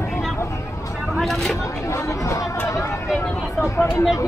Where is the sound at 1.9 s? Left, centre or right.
Left.